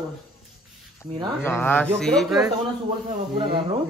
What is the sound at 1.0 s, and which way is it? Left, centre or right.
Speech, centre.